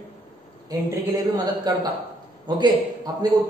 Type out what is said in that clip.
Entry के लिए भी मदद करता। ओके, अपने को।